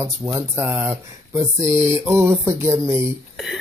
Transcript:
One time, but see, oh, forgive me.